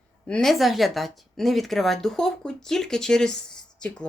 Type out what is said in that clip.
Не заглядать, не відкривати духовку, тільки через стекло.